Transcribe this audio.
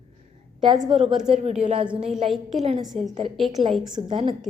त्याचबरोबर जर व्हिडिओला अजूनही लाईक केलं नसेल तर एक लाईकसुद्धा नक्की.